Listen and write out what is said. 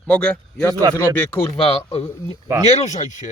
Mogę? Ja to zrobię, kurwa. Nie ruszaj się.